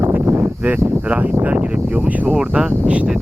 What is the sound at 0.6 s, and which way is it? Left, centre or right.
Speech, right.